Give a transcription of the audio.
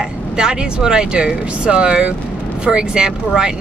That is what I do. So for example, right